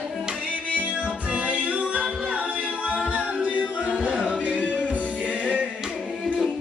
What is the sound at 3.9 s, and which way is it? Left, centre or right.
Singing, centre.